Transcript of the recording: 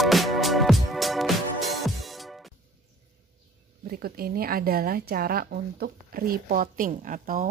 Berikut ini adalah cara untuk repotting atau